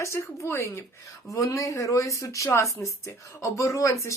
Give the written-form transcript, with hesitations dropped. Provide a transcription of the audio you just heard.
Наших воїнів. Вони герої сучасності, оборонці.